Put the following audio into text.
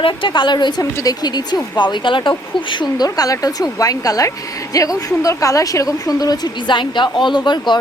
একটা কালার রয়েছে, আমি একটু দেখিয়ে দিচ্ছি। ওয়াও, এই কালারটাও খুব সুন্দর। কালারটা হচ্ছে ওয়াইন কালার। যেরকম সুন্দর কালার সেরকম সুন্দর হচ্ছে ডিজাইনটা, অল ওভার।